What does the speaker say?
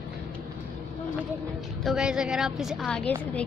तो गाइस अगर आप इसे आगे से देख।